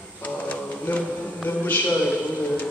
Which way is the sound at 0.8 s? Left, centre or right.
Left.